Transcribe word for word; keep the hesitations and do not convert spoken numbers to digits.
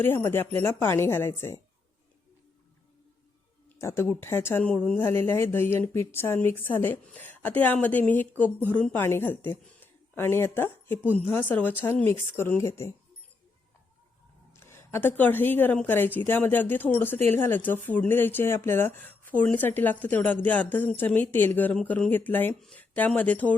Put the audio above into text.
ह्यामध्ये आपल्याला पाणी घालायचं आहे. आता गुठ्ठ्या छान मोडून झालेल्या आहे, दही आणि पीठ छान मिक्स झाले. आता यामध्ये मी हे कप भरून पाणी घालते आणि आता हे पुन्हा सर्व छान मिक्स करून घेते. आता कढई गरम करायची, त्यामध्ये अगदी थोडंसं तेल घालायचं, फोडणी द्यायची आहे आपल्याला. फोडणीसाठी लागतं तेवढं अगदी अर्धा चमचा मी तेल गरम करून घेतलं आहे. त्यामध्ये थोडी.